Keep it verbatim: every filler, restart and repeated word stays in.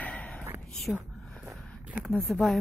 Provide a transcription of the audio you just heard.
Еще так называемый.